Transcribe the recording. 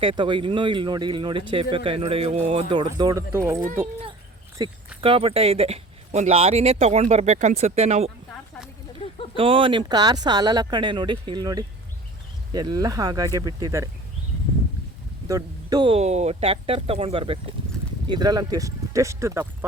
ತಗೋ. ಇನ್ನೂ ಇಲ್ಲಿ ನೋಡಿ, ಇಲ್ಲಿ ನೋಡಿ, ಚೇಪೆಕಾಯಿ ನೋಡಿ. ಅಯ್ಯೋ, ದೊಡ್ಡ ದೊಡ್ಡದು. ಹೌದು, ಸಿಕ್ಕಾಪಟ್ಟೆ ಇದೆ. ಒಂದು ಲಾರಿನೇ ತೊಗೊಂಡು ಬರ್ಬೇಕನ್ಸುತ್ತೆ ನಾವು. ಹ್ಞೂ, ನಿಮ್ಮ ಕಾರ್ ಸಾಲಲ್ಲ ಕಣೆ. ನೋಡಿ, ಇಲ್ಲಿ ನೋಡಿ, ಎಲ್ಲ ಹಾಗಾಗೆ ಬಿಟ್ಟಿದ್ದಾರೆ. ದೊಡ್ಡ ಟ್ಯಾಕ್ಟರ್ ತೊಗೊಂಡು ಬರಬೇಕು. ಇದರಲ್ಲಂತೂ ಎಷ್ಟೆಷ್ಟು ದಪ್ಪ.